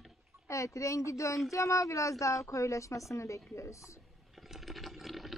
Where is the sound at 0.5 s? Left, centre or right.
Left.